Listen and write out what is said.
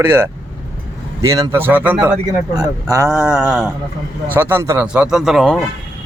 కదా దీనంత స్వతంత్రం. బతికినట్టు ఉండదు. స్వతంత్రం స్వతంత్రం.